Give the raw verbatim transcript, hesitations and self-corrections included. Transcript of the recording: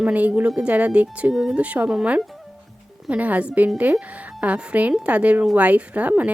মানে এগুলোকে যারা দেখছো, এগুলো কিন্তু সব আমার মানে হাজবেন্ডের ফ্রেন্ড, তাদের ওয়াইফরা মানে।